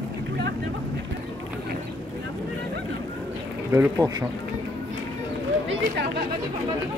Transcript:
Belle Porsche, hein.